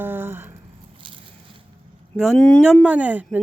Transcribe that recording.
몇 년 만에.